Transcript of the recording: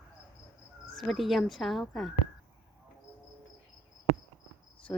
สวัสดียามเช้าค่ะ